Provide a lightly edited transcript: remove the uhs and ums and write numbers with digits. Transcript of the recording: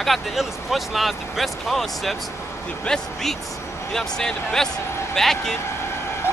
I got the illest punchlines, the best concepts, the best beats, you know what I'm saying? The best backing.